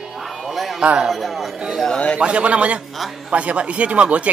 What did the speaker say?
Boleh. Ah, boleh, boleh. Pak siapa namanya? Hah? Pak siapa? Isinya cuma goceng.